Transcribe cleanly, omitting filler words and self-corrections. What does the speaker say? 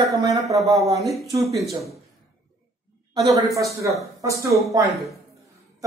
రకమైన ప్రభావాన్ని చూపించవు. అదొకటి ఫస్ట్ పాయింట్.